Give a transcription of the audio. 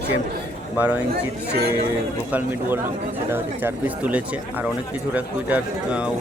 12 ইঞ্চির সে vocal mid বললাম, সেটা হচ্ছে 4 পিস তুলেছে। আর অনেক কিছু র্যাক টুইটার।